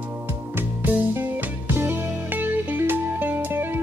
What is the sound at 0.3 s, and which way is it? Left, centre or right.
Music, right.